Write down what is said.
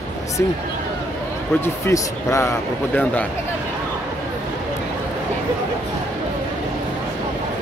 Assim, foi difícil para poder andar.